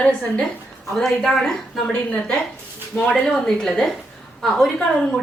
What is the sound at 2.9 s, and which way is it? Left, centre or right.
Speech, centre.